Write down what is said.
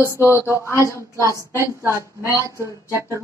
दोस्तों, तो आज हम क्लास 10 का मैथ चैप्टर।